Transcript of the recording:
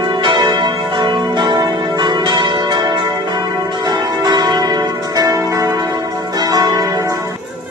(no speech)